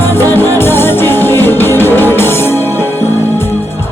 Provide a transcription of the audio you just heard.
না না না, যেতে দেব না।